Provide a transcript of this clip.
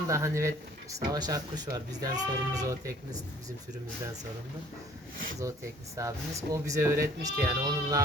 Da hani ve Savaş Akkuş var bizden sorumlu zooteknist, bizim sürümüzden sorumlu zooteknist abimiz. O bize öğretmişti yani onunla.